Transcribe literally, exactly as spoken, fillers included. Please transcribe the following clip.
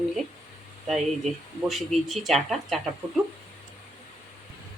মিলে। তাই এই যে বসিয়ে দিয়েছি চাটা, চাটা ফুটুক।